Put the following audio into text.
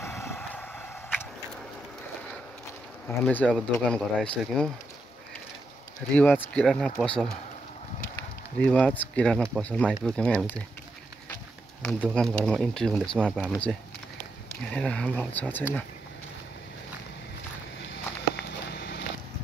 हामी चाहिँ अब दोकान घर आइसक्यौँ। रिवाज किराना पसल, रिवाज किराना पसलमा आइपुग्यौँ हामी चाहिँ। दोकान घरमा इन्ट्री हुँदैछौँ अब हामी चाहिँ। यहाँनिर हाम्रो छ छैन।